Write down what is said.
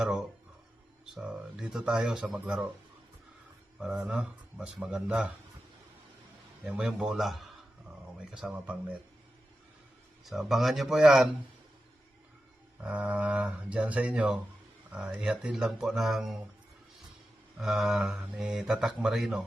So, dito tayo sa maglaro. Para ano, mas maganda. Yan mo yung bola. Oh, may kasama pang net. So, abangan nyo po yan. Dyan sa inyo. Ihatid lang po ni Tatak Marino.